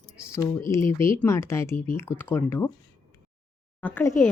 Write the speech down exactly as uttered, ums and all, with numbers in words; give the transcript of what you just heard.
So ಇಲ್ಲಿ weight ಮಾಡ್ತಾ ಇದ್ದೀವಿ ಕುತ್ಕೊಂಡು. ಮಕ್ಕಳಿಗೆ.